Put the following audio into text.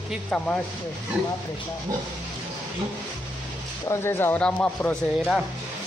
Está más apretada. Entonces ahora vamos a proceder a